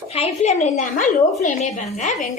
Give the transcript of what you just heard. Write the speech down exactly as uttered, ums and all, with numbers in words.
High ஃப்ளேமில் இல்லாமல் low ஃப்ளேம்லேயே பாருங்கள். வெங்காயம்.